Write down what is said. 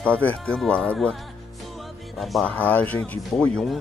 Está vertendo água na barragem de Boiúm,